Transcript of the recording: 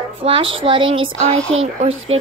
Flash flooding is hurricane or.